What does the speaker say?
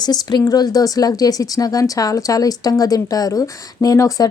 Spring roll దోశలాగా చేసి ఇచ్చినా కానీ చాలా చాలా ఇష్టంగా తింటారు. నేను ఒకసారి.